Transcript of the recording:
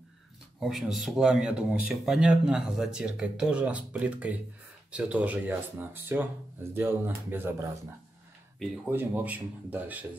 В общем, с углами, я думаю, все понятно. С затиркой тоже, с плиткой все тоже ясно. Все сделано безобразно. Переходим, в общем, дальше.